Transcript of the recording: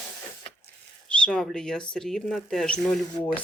Шавлія срібна, теж 0,8.